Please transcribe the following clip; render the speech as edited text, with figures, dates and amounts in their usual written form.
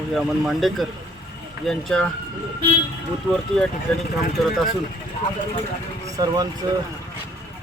अमन मांडेकर यांच्या बूथवरती या ठिकाणी काम करत असून सर्वांचं.